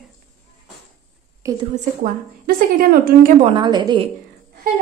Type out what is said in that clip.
এইটো হৈছে কুঁৱা। এইটো চাগে এতিয়া নতুনকৈ বনালে দেই।